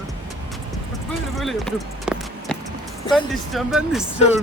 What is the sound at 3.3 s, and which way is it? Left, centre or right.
Speech, centre.